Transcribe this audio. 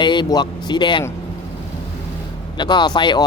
บวกสีแดง แล้วก็ไฟอ่อน